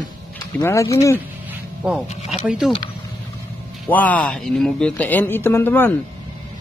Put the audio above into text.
Gimana lagi nih? Wow, apa itu? Wah, ini mobil TNI teman-teman.